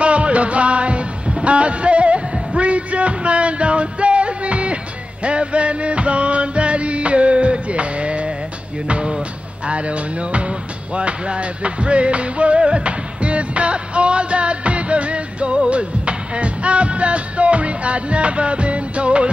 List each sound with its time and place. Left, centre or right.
0.0 s music: right